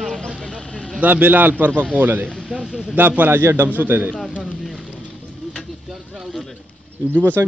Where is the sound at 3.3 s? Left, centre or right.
Right.